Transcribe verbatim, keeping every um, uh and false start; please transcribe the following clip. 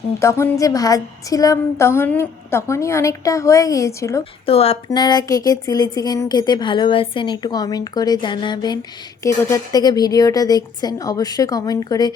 তখন যে ভাজছিলাম তখন তখনই অনেকটা হয়ে গিয়েছিল। তো আপনারা কে কে চিলি চিকেন খেতে ভালোবাসেন একটু কমেন্ট করে জানাবেন। কে কোথার থেকে ভিডিওটা দেখছেন অবশ্যই কমেন্ট করে।